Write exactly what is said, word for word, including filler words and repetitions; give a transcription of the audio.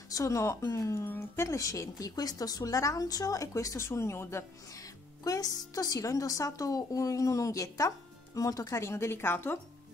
Sono mm, perlescenti, questo sull'arancio e questo sul nude. Questo sì, l'ho indossato in un'unghietta, molto carino, delicato.